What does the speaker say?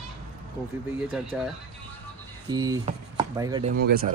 Coffee पे ये चर्चा है कि भाई का डेमो कैसा रहा।